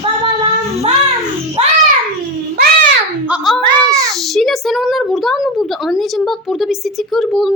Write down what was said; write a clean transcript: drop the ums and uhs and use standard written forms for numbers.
Bam bam bam bam. Aa Şila, sen onları buradan mı buldun? Anneciğim bak, burada bir sticker bulmuş.